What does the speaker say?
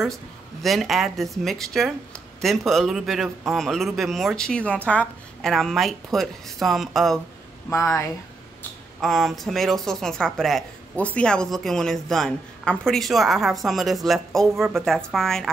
Then add this mixture, then put a little bit more cheese on top, and I might put some of my tomato sauce on top of that. We'll see how it's looking when it's done. I'm pretty sure I have some of this left over, but that's fine.